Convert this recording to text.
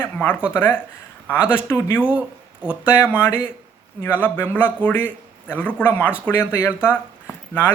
ಮಾಡ್ಕೋತಾರೆ. ಆದಷ್ಟು ನೀವು ಒತ್ತಾಯ ಮಾಡಿ, ನೀವೆಲ್ಲ ಬೆಂಬಲ ಕೊಡಿ, ಎಲ್ಲರೂ ಕೂಡ ಮಾಡಿಸ್ಕೊಳ್ಳಿ ಅಂತ ಹೇಳ್ತಾ ನಾಳೆ.